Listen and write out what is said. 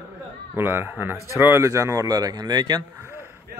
Bular mana chiroyli jonivorlar ekan, lekin.